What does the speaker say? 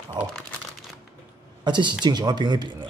好，啊，这是正常啊边彼边的。